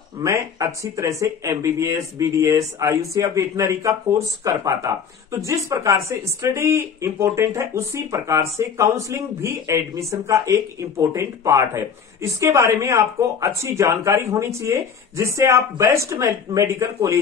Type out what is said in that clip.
मैं अच्छी तरह से MBBS, BDS, Ayush या वेटनरी का कोर्स कर पाता। तो जिस प्रकार से स्टडी इंपॉर्टेंट है, उसी प्रकार से काउंसलिंग भी एडमिशन का एक इंपॉर्टेंट पार्ट है। इसके बारे में आपको अच्छी जानकारी होनी चाहिए, जिससे आप best medical college.